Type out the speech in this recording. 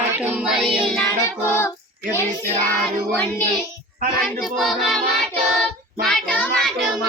காட்டும் வழியில் நடப்போம். எபேசியர் 6:1. மறந்து போக மாட்டோம், மாட்டோம், மாட்டோம்.